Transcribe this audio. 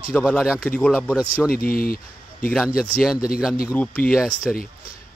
Sentito parlare anche di collaborazioni di grandi aziende, di grandi gruppi esteri.